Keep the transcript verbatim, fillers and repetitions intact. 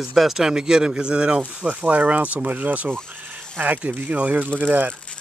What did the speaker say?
It's the best time to get them because then they don't fly around so much. They're not so active. You know, here's, look at that.